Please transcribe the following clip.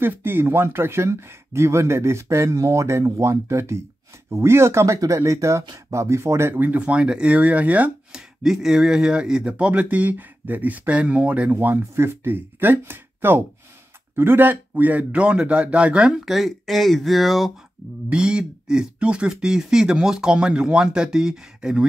in one traction given that they spend more than 130. We'll come back to that later, but before that, we need to find the area here. This area here is the probability that it spent more than 150. Okay, so to do that, we have drawn the diagram. Okay, A is 0, B is 250, C the most common is 130, and we